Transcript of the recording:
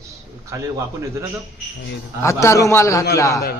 खाली वाकून येतो ना तो. आता रुमाल घातला.